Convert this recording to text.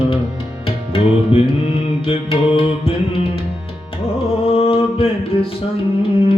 Gobind Gobind Gobind.